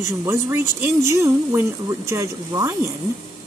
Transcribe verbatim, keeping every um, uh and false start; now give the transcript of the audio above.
Was reached in June when Judge Ryan